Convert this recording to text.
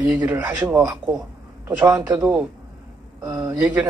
얘기를 하신 것 같고 또 저한테도 얘기를.